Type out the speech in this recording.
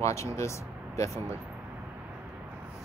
Watching this, definitely.